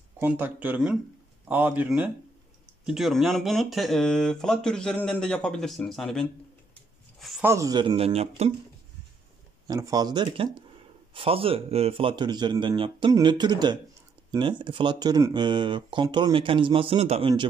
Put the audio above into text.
Kontaktörümün A1'ine gidiyorum. Yani bunu flatör üzerinden de yapabilirsiniz. Hani ben faz üzerinden yaptım. Yani faz derken fazı flatör üzerinden yaptım. Nötrü de yine flatörün kontrol mekanizmasını da önce.